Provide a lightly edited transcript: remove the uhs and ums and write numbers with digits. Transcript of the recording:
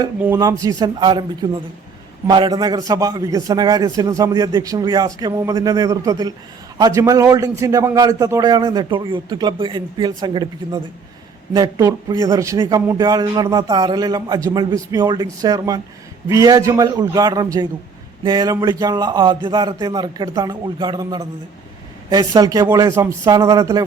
മൂന്നാം സീസൺ ആരംഭിക്കുന്നത്. മരട് നഗരസഭ വികസനകാര്യ സ്ഥിരം സമിതി അധ്യക്ഷൻ റിയാസ് കെ മുഹമ്മദിന്റെ നേതൃത്വത്തിൽ Ajmal ഹോൾഡിംഗ്സിന്റെ പങ്കാളിത്തത്തോടെയാണ് Nettoor youth club NPL സംഘടിപ്പിക്കുന്നത്. നെട്ടൂർ പ്രിയദർശിനി കമ്മ്യൂണിറ്റി ഹാളിൽ നടന്ന താരലേലം അജ്മൽ ബിസ്മി holdings chairman V A Ajmal ഉദ്ഘാടനം ചെയ്തു. ലേലം വിളിക്കാനുള്ള ആദ്യ താരത്തെ നറുക്കെടുത്താണ് ഉദ്ഘാടനം നടന്നത്. SLK പോലെ സംസ്ഥാന തലത്തിലെ.